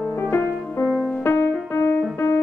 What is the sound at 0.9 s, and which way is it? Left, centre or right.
Music, centre.